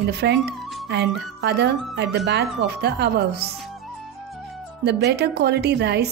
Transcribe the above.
In the front and other at the back of the house. The better quality rice